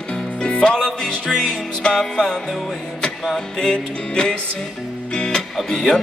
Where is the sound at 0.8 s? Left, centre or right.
Centre.